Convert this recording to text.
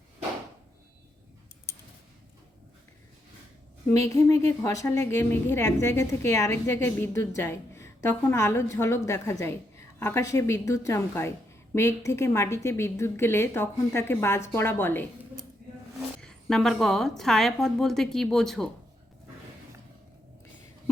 মেঘে মেঘে ঘষা লেগে মেঘের এক জায়গা থেকে আরেক জায়গায় বিদ্যুৎ যায়, তখন আলোর ঝলক দেখা যায়, আকাশে বিদ্যুৎ চমকায়। মেঘ থেকে মাটিতে বিদ্যুৎ গেলে তখন তাকে বাজ পড়া বলে। নাম্বার গ, ছায়াপথ বলতে কি বোঝো?